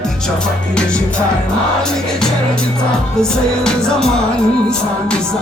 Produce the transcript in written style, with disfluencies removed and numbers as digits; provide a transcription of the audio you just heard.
Şafak güneşin fermanı geçer acı tatlı sayılı zamanın sancısı.